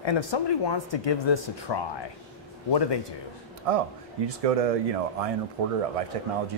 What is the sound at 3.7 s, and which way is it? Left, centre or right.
Speech, right.